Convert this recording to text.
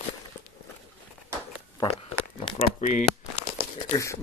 Fluffy.